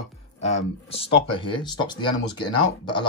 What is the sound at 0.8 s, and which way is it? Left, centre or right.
Speech, left.